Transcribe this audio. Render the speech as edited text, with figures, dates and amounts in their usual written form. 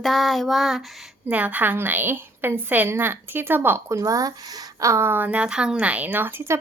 ได้ว่าแนวทางไหนเป็น sense อะที่จะบอกคุณว่า แนวทางไหนเนาะที่จะ